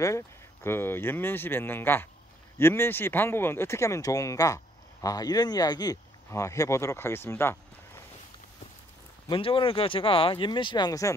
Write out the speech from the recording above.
그 엽면시비 했는가, 엽면시 방법은 어떻게 하면 좋은가, 이런 이야기 해보도록 하겠습니다. 먼저 오늘 제가 엽면시비 한 것은